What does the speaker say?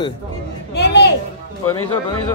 Dele. Permiso, permiso.